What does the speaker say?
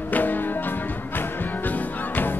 (no speech)